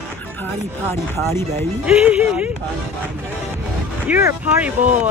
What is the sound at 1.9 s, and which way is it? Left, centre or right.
Speech, centre.